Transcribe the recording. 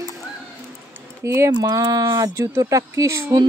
এ মা, জুতোটা কি সুন্দর।